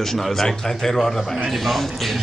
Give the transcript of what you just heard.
Also. Nein, kein Terroir dabei.